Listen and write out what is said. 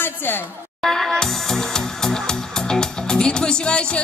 Відпочиваюча.